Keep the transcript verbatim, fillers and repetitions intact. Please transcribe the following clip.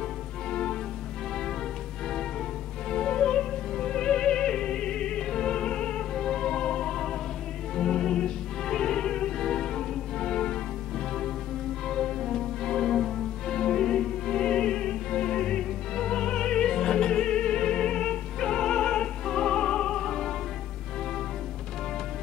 (no speech)